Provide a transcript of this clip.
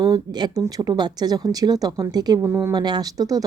একদম ছোট বাচ্চা যখন ছিল তখন থেকে বুনু মানে আসতো, তো।